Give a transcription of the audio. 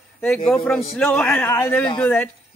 They go from slow and they will do that.